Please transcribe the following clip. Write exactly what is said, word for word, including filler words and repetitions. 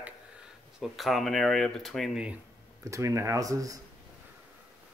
This little common area between the between the houses.